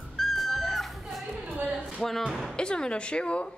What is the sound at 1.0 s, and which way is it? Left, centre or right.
Chatter, centre.